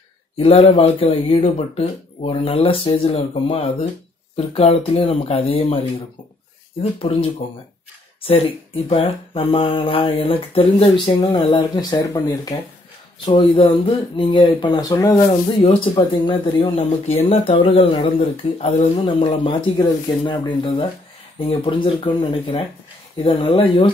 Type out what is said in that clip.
இல்லற வாழ்க்கையில் ஈடுபட்டு ஒரு நல்ல ஸ்டேஜில் இருக்கோமோ அது பிற்காலத்துலேயும் நமக்கு அதே மாதிரி இருக்கும். இது புரிஞ்சுக்கோங்க. சரி, இப்போ நான் எனக்கு தெரிஞ்ச விஷயங்கள் நான் எல்லாருக்கும் ஷேர் பண்ணியிருக்கேன். ஸோ இதை வந்து நீங்கள் இப்போ நான் சொன்னதை வந்து யோசித்து பார்த்தீங்கன்னா தெரியும் நமக்கு என்ன தவறுகள் நடந்திருக்கு, அதில் வந்து நம்மளை மாற்றிக்கிறதுக்கு என்ன அப்படின்றத நீங்கள் புரிஞ்சிருக்குன்னு நினைக்கிறேன். இதை நல்லா யோசிச்சு.